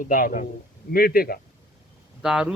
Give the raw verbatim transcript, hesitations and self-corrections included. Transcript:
दारू मिळते का? दारू.